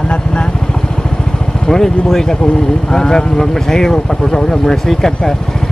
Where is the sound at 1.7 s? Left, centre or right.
Centre.